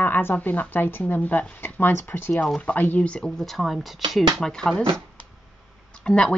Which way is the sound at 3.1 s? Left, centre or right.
Centre.